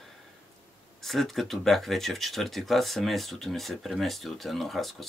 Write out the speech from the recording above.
След като бях вече в четвърти клас, семейството ми се премести от едно.